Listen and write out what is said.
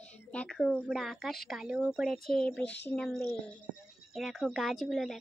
দেখো পুরো আকাশ কালো করেছে, বৃষ্টি নামবে। এ দেখো গাছগুলো দেখো।